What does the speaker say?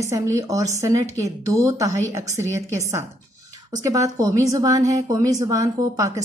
Assembly और senate के 2/3 अक्सरियत के साथ। उसके बाद कौमी ज़ुबान है। कौमी ज़ुबान को।